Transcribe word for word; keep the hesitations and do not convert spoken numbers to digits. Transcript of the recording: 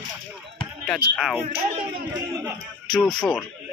Touch out. Two four.